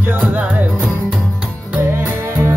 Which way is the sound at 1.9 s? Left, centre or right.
Right.